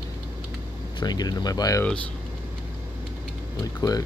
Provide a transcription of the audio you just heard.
Try and get into my BIOS really quick.